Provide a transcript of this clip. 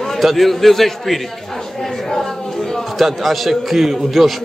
Portanto, Deus é espírito. Portanto, acha que o Deus